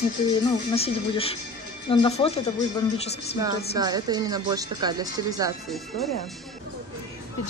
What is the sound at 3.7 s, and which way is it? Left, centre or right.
Speech, centre.